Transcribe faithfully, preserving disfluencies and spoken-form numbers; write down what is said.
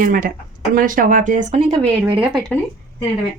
అనమాట. ఇప్పుడు మనం స్టవ్ ఆఫ్ చేసుకుని ఇంకా వేడి వేడిగా పెట్టుకుని తినడమే.